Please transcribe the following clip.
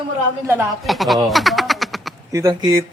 Maraming lalaki. Oo. Kitang-kita.